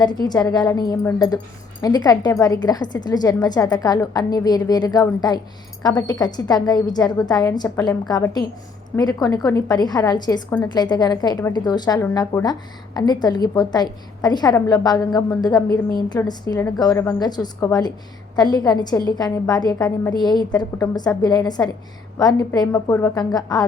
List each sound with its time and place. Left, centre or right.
0.0 s a woman's voice: centre